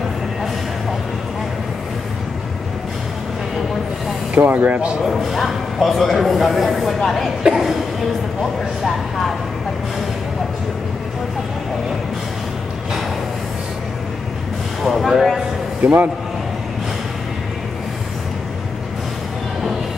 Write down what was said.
Come on, Gramps. Yeah. Oh, so everyone got in? Everyone got in. It was the Vultures that had like eliminated, what, 2 or 3 people or something? Come on, Gramps. Come on.